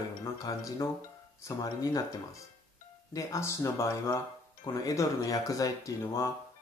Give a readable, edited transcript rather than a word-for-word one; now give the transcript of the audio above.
ような感じの染まりになってます。で、アッシュの場合は、このエドルの薬剤っていうのは、